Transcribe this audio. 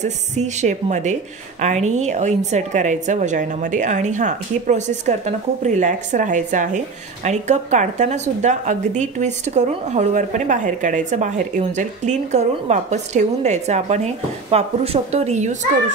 सी शेपमध्ये आणि इन्सर्ट करायचं वजायनामध्ये. आणि हां, ही प्रोसेस करताना खूप रिलॅक्स राहायचं आहे आणि कप काढताना सुद्धा अगदी ट्विस्ट करून हळूवारपणे बाहेर काढायचं, बाहेर येऊन जाईल. क्लीन करून वापस ठेवून द्यायचं. आपण हे वापरू शकतो, रियूज करू.